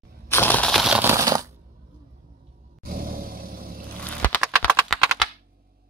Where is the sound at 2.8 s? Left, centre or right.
Right.